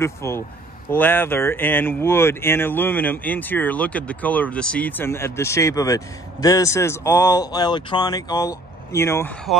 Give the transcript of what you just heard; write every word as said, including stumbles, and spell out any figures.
Beautiful leather and wood and aluminum interior. Look at the color of the seats and at the shape of it. This is all electronic, all, you know,